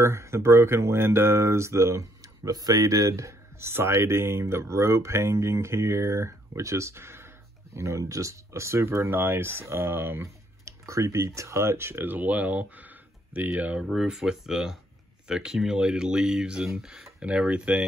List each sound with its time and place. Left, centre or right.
0.0 s speech: right; by 13.8 s centre
13.8 s speech: centre